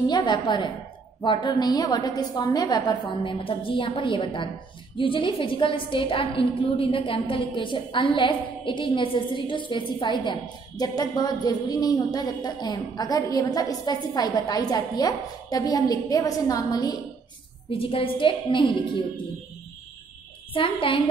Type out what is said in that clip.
या वेपर है, वाटर नहीं है। वाटर किस फॉर्म में? वेपर फॉर्म में, मतलब जी यहाँ पर ये बता रहे। Usually physical state are include in the chemical equation unless it is necessary to specify them. जब तक बहुत जरूरी नहीं होता, जब तक अगर ये मतलब स्पेसिफाई बताई जाती है तभी हम लिखते हैं, वैसे normally physical state नहीं लिखी होती है। समटाइम।